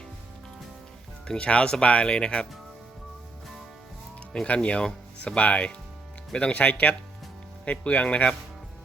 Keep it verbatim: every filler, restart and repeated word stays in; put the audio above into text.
ถึงเช้าสบายเลยนะครับ นึ่งข้าวเหนียวสบาย ไม่ต้องใช้แก๊ส ให้เปลืองนะครับ